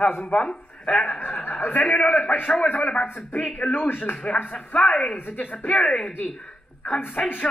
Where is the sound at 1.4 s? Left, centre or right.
Left.